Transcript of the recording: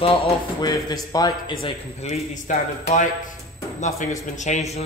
Start off with this bike is a completely standard bike. Nothing has been changed on